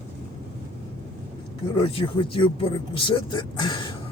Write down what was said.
Коротше, хотів перекусити.